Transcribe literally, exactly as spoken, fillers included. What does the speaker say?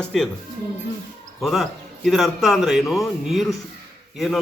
ಜಾಸ್ತಿ ಅದು, ಹೌದಾ? ಇದರ ಅರ್ಥ ಅಂದ್ರೆ ಏನು? ನೀರು ಶು- ಏನು?